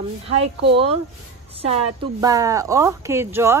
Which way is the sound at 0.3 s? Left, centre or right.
Right.